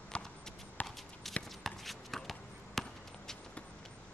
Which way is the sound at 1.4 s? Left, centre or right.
Centre.